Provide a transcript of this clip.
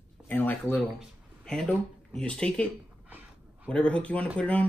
And like a little handle, you just take it, whatever hook you want to put it on.